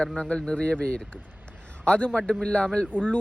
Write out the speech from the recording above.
தருணங்கள் நிறையவே இருக்குது. அது மட்டும் இல்லாமல் உள்ளூர்.